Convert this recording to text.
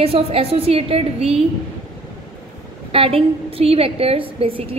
Case of associated, we adding three vectors basically.